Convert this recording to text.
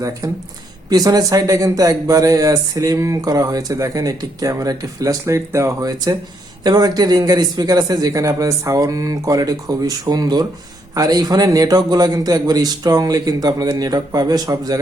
দেখেন পিছনের সাইডটা কিন্তু একবারে স্লিম করা হয়েছে। দেখেন একটি ক্যামেরা, একটি ফ্ল্যাশ লাইট দেওয়া হয়েছে এবং একটি রিঙ্গার স্পিকার আছে, যেখানে আপনাদের সাউন্ড কোয়ালিটি খুবই সুন্দর। আর এই ফোনের নেটওয়ার্কগুলো কিন্তু একবার স্ট্রংলি কিন্তু আপনাদের নেটওয়ার্ক পাবে সব জায়গায়।